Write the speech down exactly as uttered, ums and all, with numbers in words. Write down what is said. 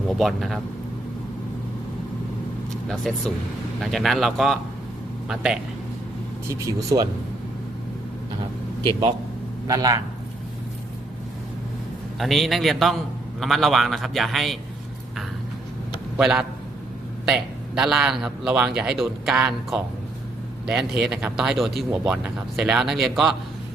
หัวบอลนะครับ แล้วเซตศูนย์หลังจากนั้นเราก็ มาแตะ ที่ผิวส่วน นะครับ gate box ด้านล่าง อันนี้นักเรียนต้องระมัดระวังนะครับ อย่าให้ อ่า เวลา แตะด้านล่างนะครับ ระวังอย่าให้โดนก้านของ dial test นะครับ ต้องให้โดนที่หัวบอลนะครับ เสร็จแล้วนักเรียนก็